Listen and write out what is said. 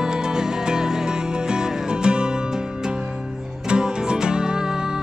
(no speech)